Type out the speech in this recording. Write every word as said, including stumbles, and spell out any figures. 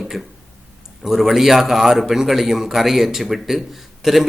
ஒரு வழியாக ஆறு பெண்களையும் கரையேற்றிவிட்டு திரும்பி.